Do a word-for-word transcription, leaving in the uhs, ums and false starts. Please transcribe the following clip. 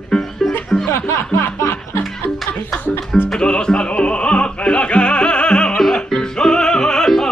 Dans nos salons après la guerre, je.